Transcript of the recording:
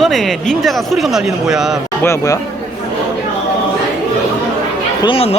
이거네. 닌자가 수리검 날리는 모양. 뭐야 뭐야? 고장났나?